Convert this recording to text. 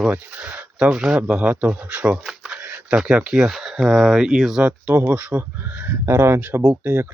Також багато що. Так як я із-за того, що раніше був як.